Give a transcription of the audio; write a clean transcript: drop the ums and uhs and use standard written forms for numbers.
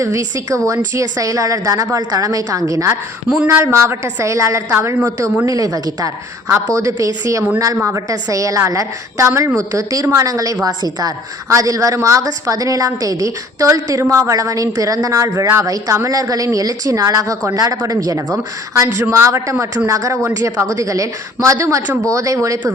விசிக ஒன்றிய செயலாளர் தனபால் தலைமை தாங்கினார். முன்னாள் மாவட்ட செயலாளர் தமிழ்முத்து முன்னிலை வகித்தார். அப்போது பேசிய முன்னாள் மாவட்ட செயலாளர் தமிழ்முத்து தீர்மானங்களை வாசித்தார். அதில் வரும் ஆகஸ்ட் 17ஆம் தேதி தொல் திருமாவளவனின் பிறந்தநாள் விழாவை தமிழர்களின் எழுச்சி நாளாக கொண்டாடப்படும் எனவும், அன்று மாவட்ட மற்றும் நகர ஒன்றிய பகுதிகளில் மது மற்றும் போதை ஒழிப்பு